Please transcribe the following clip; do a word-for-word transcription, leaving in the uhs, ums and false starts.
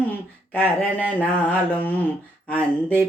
கரணனாலும் அந்தி.